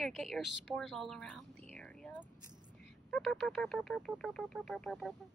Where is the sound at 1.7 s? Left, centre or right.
Centre.